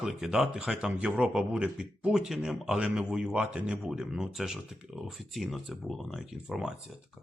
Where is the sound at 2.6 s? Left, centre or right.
Right.